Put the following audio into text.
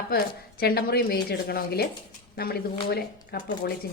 അപ്പോൾ ചെണ്ടമുറിയും വേവിച്ചെടുക്കണമെങ്കിൽ നമ്മളിതുപോലെ കപ്പ പൊളിച്ച്.